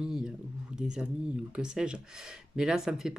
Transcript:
Ou des amis ou que sais-je. Mais là, ça me fait